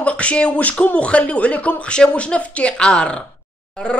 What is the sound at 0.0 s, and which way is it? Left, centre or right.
Beatboxing, left.